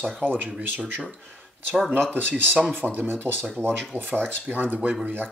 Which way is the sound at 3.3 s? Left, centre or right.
Right.